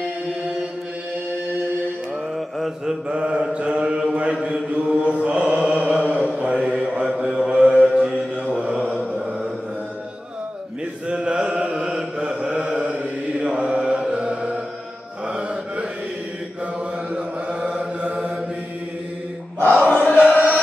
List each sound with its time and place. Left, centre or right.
2.3 s mantra: centre
3.2 s mantra: right
5.7 s chant: right
6.3 s mantra: right
11.1 s mantra: centre
17.1 s chant: right
19.9 s choir: left